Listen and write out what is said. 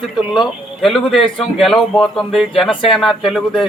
పరిస్థితుల్లో తెలుగుదేశం గెలవబోతుంది. జనసేన తెలుగుదేశం.